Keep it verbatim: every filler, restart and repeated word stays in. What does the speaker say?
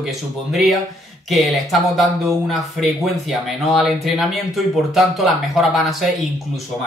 Que supondría que le estamos dando una frecuencia menor al entrenamiento y por tanto las mejoras van a ser incluso más.